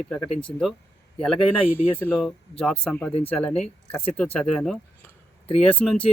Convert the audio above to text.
ప్రకటించిందో ఎలాగైనా ఈ డిఎస్సిలో జాబ్ సంపాదించాలని కసితో చదివాను. 3 ఇయర్స్ నుంచి.